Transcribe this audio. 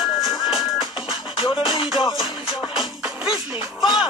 You're the leader. Disney, fire!